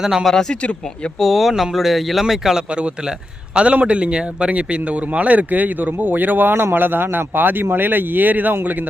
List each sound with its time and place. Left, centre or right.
0.0 s speech: centre
0.3 s speech: centre
0.6 s speech: left
1.2 s speech: centre
2.6 s a man's voice: right